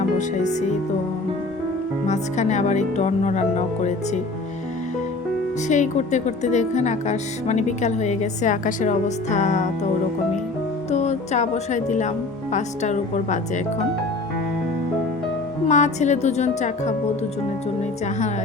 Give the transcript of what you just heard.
বসাইছি, তো মাঝখানে আবার একটু অন্য রান্নাও করেছি। সেই করতে করতে দেখেন আকাশ মানে বিকাল হয়ে গেছে, আকাশের অবস্থা তো ওরকমই। তো চা বসাই দিলাম, 5টার উপর বাজে এখন। মা ছেলে দুজন চা খাবো, দুজনের জন্যই চা।